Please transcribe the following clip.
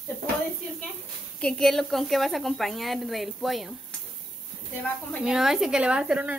¿Te puedo decir qué? ¿Con qué vas a acompañar el pollo? Te va a acompañar. Mi mamá dice que le vas a hacer una